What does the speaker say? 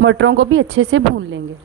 मटरों को भी अच्छे से भून लेंगे।